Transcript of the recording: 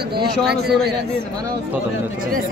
Nishoni so'raganda endi mana.